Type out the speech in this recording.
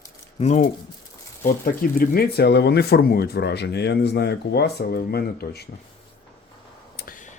Ну, от такі дрібниці, але вони формують враження. Я не знаю, як у вас, але в мене точно.